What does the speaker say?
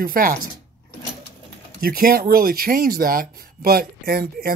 Too fast. You can't really change that, but and